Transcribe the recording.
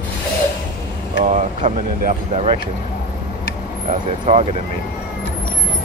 Coming in the opposite direction as they're targeting me.